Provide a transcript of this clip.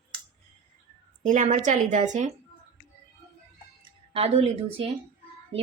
લીલા મરચાં લીધા છે, આદું લીધું છે.